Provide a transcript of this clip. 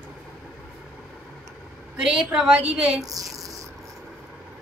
Crepe रवागी बे।